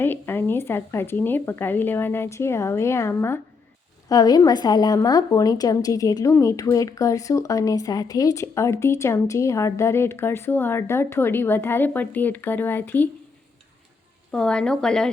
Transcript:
અને શાકભાજીને પકાવી લેવાના છે. હવે મસાલામાં પોણી ચમચી જેટલું મીઠું એડ કરશું અને સાથે જ અડધી ચમચી હળદર એડ કરશું. હળદર થોડી વધારે પડતી એડ કરવાથી પૌવાનો કલર.